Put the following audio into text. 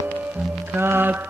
Kad.